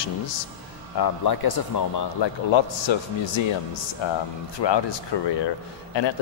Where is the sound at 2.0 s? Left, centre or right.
Left.